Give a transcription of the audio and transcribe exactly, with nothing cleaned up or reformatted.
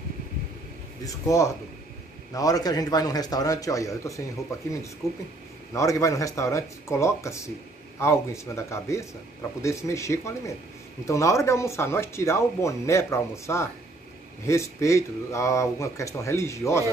Discordo. Na hora que a gente vai num restaurante, olha, eu tô sem roupa aqui, me desculpem. Na hora que vai no restaurante, coloca-se algo em cima da cabeça para poder se mexer com o alimento. Então, na hora de almoçar, nós tirar o boné para almoçar, respeito a alguma questão religiosa.